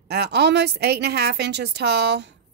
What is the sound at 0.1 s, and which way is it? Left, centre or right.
Speech, right.